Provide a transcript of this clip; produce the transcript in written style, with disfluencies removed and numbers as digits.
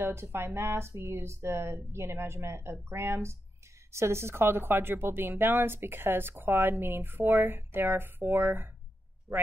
So to find mass, we use the unit measurement of grams. So this is called a quadruple beam balance because quad meaning four, there are four.